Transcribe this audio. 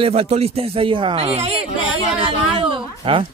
Le faltó listeza, hija. Ahí, ahí, ahí, ahí. ¿Ah?